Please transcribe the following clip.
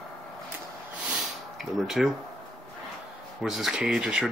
Number two was this cage I showed